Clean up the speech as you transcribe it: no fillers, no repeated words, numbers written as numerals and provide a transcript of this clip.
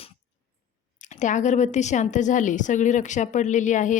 त्या अगरबत्ती शांत झाली. सगळी रक्षा पडलेली आहे.